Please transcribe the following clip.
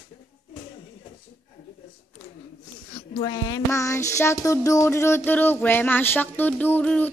Grandma shark do do do do do, grandma shark do do do.